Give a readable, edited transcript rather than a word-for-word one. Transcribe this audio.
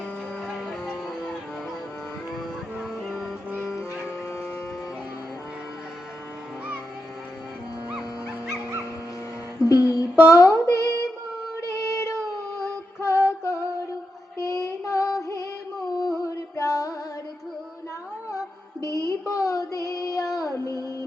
বিপদে মোরে রক্ষা করো, এ নহে মোর প্রার্থনা, বিপদে আমি।